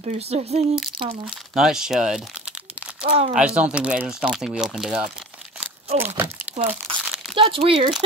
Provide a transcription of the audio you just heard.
Booster thingy. I don't know. No, it should. I just don't think we opened it up. Oh, well, that's weird.